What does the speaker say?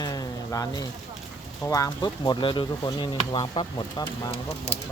ร้านนี้ พอวางปุ๊บหมดเลยดูทุกคนนี่นี่วางปั๊บหมดปั๊บวางปั๊บหมด